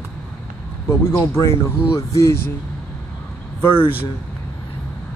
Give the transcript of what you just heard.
But we gonna bring the Hood Vision version.